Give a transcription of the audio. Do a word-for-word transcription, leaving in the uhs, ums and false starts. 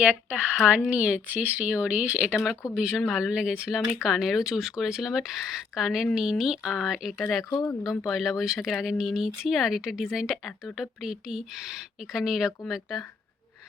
একটা হার নিয়েছি শ্রীহরিশ, এটা আমার খুব ভীষণ ভালো লেগেছিলো। আমি কানেরও চুজ করেছিলাম, বাট কানের নিইনি। আর এটা দেখো একদম পয়লা বৈশাখের আগে নিয়ে নিয়েছি। আর এটা ডিজাইনটা এতটা প্রিটি, এখানে এরকম একটা।